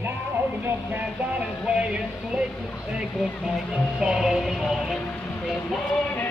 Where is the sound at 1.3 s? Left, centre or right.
Centre.